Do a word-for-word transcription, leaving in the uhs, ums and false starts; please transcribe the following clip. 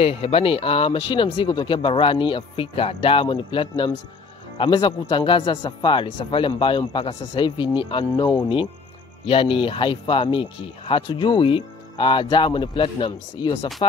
Eh, bani uh, mashine ya muziki kutokea barani Afrika Diamond Platnumz ameweza kutangaza safari safari ambayo mpaka sasa hivi ni unknown, yani haifahamiki, hatujui uh, Diamond Platnumz hiyo safari.